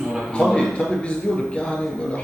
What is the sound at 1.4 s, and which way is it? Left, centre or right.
Speech, centre.